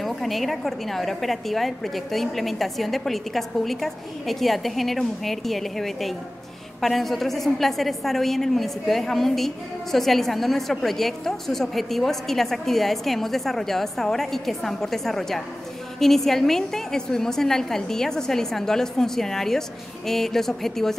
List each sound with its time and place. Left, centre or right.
0.0 s a woman's voice: centre